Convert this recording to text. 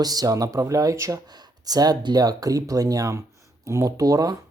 Ось ця направляюча, це для кріплення мотора.